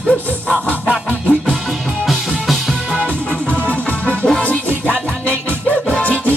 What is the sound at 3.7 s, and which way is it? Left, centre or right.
Music, left.